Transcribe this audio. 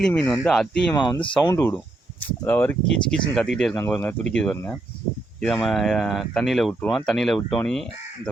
மீன் வந்து அதிகமாக வந்து சவுண்டு விடும். அதாவது கீச்சு கீச்சுன்னு கத்திக்கிட்டே இருக்காங்க பாருங்க, துடிக்குது பாருங்க. இதை நம்ம தண்ணியில் விட்டுருவோம். தண்ணியில் விட்டோன்னே இந்த.